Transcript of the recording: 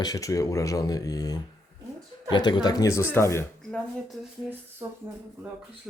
Ja się czuję urażony i ja tego tak nie zostawię. Dla mnie to jest niestosowne w ogóle określenie.